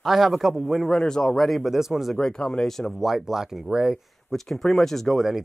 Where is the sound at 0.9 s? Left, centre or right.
Centre.